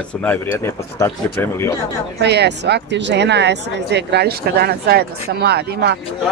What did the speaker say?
Su najvrijednije, pa ste tako pripremili ovo. Pa jesu, Aktiv žena SNSD Gradiška danas zajedno sa mladima.